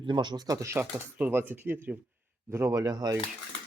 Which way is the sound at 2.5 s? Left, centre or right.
Right.